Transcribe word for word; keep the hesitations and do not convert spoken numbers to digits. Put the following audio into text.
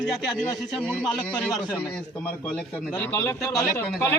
જાતિ આદિવાસી છે, મૂળ માલક પરિવાર છે અમે. તમારે કલેક્ટરને કલેક્ટર. કલેક્ટરને.